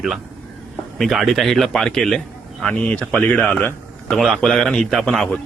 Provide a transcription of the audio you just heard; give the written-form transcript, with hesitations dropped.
मी गाडी त्या साईडला पार्क केले आणि याच्या पलीकडे आलो आहे, तर मला दाखवायला, कारण इथं आपण आहोत.